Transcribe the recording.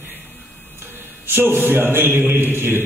Soffia nelle orecchie.